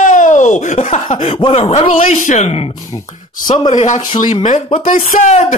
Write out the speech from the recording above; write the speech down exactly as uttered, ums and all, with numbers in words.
What a revelation! Somebody actually meant what they said!